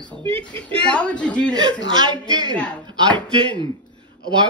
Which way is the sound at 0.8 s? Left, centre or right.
Centre.